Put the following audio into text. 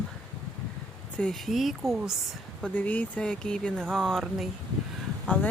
Це фікус. Подивіться, який він гарний. Але